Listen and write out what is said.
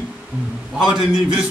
Boo xamante ni virus.